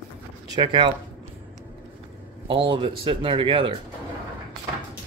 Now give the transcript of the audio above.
Check out all of it sitting there together.